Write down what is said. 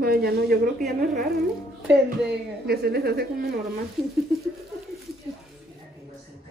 Pero ya no, yo creo que ya no es raro, ¿no? Pendeja. Ya se les hace como normal.